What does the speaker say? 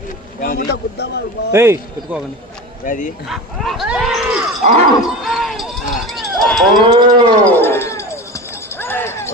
ఏయ్, పెట్టుకోకండి. అది. ఓ.